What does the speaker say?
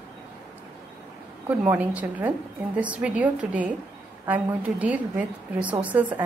Good morning children. In this video today, I am going to deal with resources.